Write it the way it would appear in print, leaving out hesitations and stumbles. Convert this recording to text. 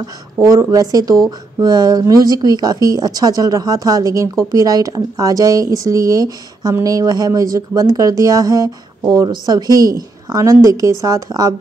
और वैसे तो म्यूज़िक भी काफ़ी अच्छा चल रहा था, लेकिन कॉपीराइट आ जाए इसलिए हमने वह म्यूज़िक बंद कर दिया है। और सभी आनंद के साथ आप।